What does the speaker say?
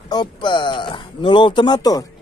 Oppa, 06 motor.